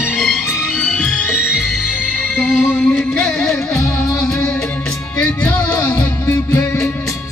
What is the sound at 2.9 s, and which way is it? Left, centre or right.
Music, centre.